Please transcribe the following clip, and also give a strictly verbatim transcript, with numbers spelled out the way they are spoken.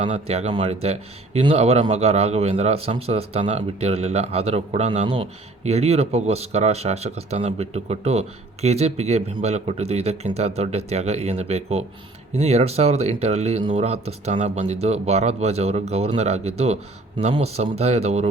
ತ್ಯಾಗ ಮಾಡಿದ್ದೆ. ಇನ್ನು ಅವರ ಮಗ ರಾಘವೇಂದ್ರ ಸಂಸದ ಸ್ಥಾನ ಬಿಟ್ಟಿರಲಿಲ್ಲ. ಆದರೂ ಕೂಡ ನಾನು ಯಡಿಯೂರಪ್ಪಗೋಸ್ಕರ ಶಾಸಕ ಸ್ಥಾನ ಬಿಟ್ಟುಕೊಟ್ಟು ಕೆಜೆಪಿಗೆ ಬೆಂಬಲ ಕೊಟ್ಟಿದ್ದು. ಇದಕ್ಕಿಂತ ದೊಡ್ಡ ತ್ಯಾಗ ಏನು ಬೇಕು? ಇನ್ನು ಎರಡು ಸಾವಿರದ ಎಂಟರಲ್ಲಿ ನೂರ ಹತ್ತು ಸ್ಥಾನ ಬಂದಿದ್ದು, ಭಾರದ್ವಾಜ್ ಅವರು ಗವರ್ನರ್ ಆಗಿದ್ದು, ನಮ್ಮ ಸಮುದಾಯದವರು.